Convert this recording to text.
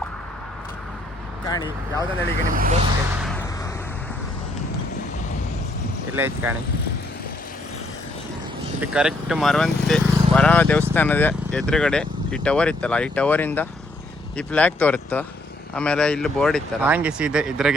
ಕಾಣಿ ಯಾವ್ದಂದೇಳಿ ಈಗ ನಿಮ್ಗೆ ತೋರಿಸ್ತೇನೆ. ಇಲ್ಲ ಐತೆ ಕಾಣಿ. ಇದು ಕರೆಕ್ಟ್ ಮರವಂತೆ ವರಾಹ ದೇವಸ್ಥಾನದ ಎದುರುಗಡೆ ಈ ಟವರ್ ಇತ್ತಲ್ಲ, ಈ ಟವರಿಂದ ಈ ಫ್ಲ್ಯಾಗ್ ತೋರುತ್ತೆ. ಆಮೇಲೆ ಇಲ್ಲಿ ಬೋರ್ಡ್ ಇತ್ತಲ್ಲ, ಹಾಗೆ ಸೀದಾ ಇದ್ರಾಗೆ.